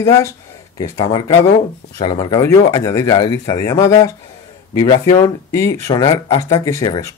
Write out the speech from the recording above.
Que está marcado, o sea, lo he marcado yo, añadir a la lista de llamadas, vibración y sonar hasta que se responda.